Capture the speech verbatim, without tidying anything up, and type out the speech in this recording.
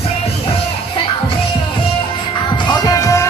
โอเค